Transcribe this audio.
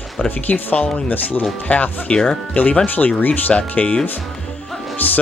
But if you keep following this little path here, you'll eventually reach that cave.